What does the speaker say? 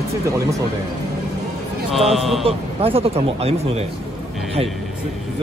ついておりますので、台車とかもありますので、はい。